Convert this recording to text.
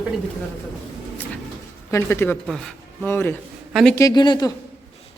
Ganpati Bappa Morya. आम्ही cake घेऊन येतो.